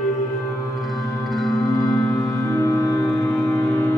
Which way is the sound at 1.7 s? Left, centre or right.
Left.